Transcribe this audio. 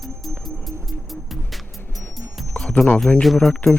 Kadın az önce bıraktığım